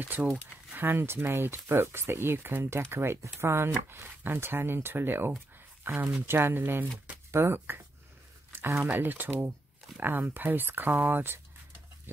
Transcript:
Little handmade books that you can decorate the front and turn into a little journaling book, a little postcard.